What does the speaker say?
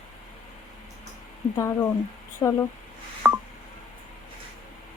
দারুণ, চলো।